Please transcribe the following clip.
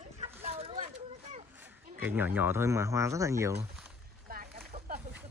Cây nhỏ nhỏ thôi mà hoa rất là nhiều.